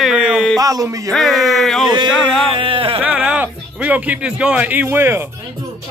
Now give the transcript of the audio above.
Follow me. Hey, oh, shout out. Shout out. We gonna keep this going. E Will.